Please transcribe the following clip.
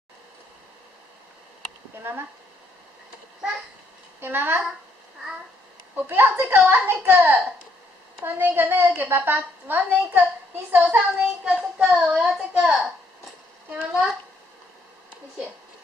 给妈妈，给妈妈。我不要这个，我要那个，我要那个，那个给爸爸，我要那个，你手上那个，这个，我要这个，给妈妈，谢谢。